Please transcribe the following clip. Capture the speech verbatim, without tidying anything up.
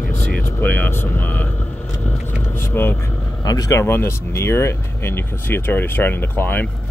You can see it's putting out some, uh, some smoke. I'm just gonna run this near it, and you can see it's already starting to climb.